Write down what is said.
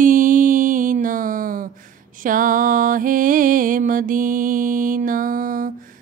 Medina, Shah Medina.